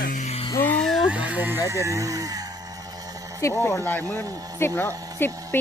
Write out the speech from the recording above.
โอ้ เจาะหลุมได้เป็น 10 โอ้ หลายหมื่นหลุมแล้ว 10 ป